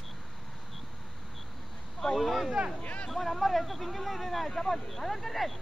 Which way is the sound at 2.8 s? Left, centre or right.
Left.